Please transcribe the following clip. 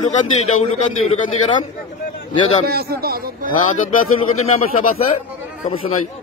উলুকান্দি, এটা উলুকান্দি, উলুকান্দি গ্রাম নিয়ে যান। হ্যাঁ, আজাদ ভাই আছে, উলুকান্দি মেম্বার সাহেব আছে, সমস্যা নাই।